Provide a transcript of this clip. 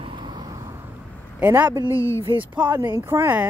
And I believe his partner in crime,